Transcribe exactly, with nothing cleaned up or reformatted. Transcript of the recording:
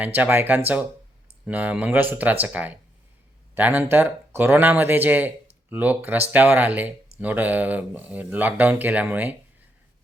त्यांच्या बायकांचं न मंगळसूत्राचं काय? त्यानंतर कोरोनामध्ये जे लोक रस्त्यावर आले नोड लॉकडाऊन केल्यामुळे.